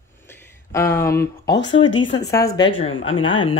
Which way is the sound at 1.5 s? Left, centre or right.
Left.